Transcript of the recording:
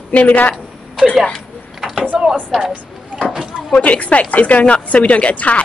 Nearly there. But yeah, there's a lot of stairs. What do you expect is going up so we don't get attacked?